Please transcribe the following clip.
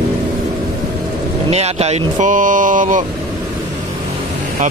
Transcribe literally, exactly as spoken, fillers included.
Ini ada info.